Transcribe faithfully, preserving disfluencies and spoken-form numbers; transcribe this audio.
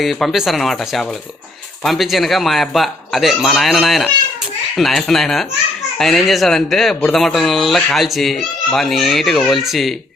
పంపిస్తారనమాట చేపలకు. పంపించాక మా అబ్బా, అదే మా నాయన నాయన నాయన నాయన ఆయన ఏం చేశాడంటే బురద మటన్లో కాల్చి బాగా నీట్గా ఒలిచి.